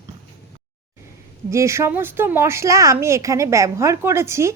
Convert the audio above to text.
যে সমস্ত মশলা আমি এখানে ব্যবহার করেছি।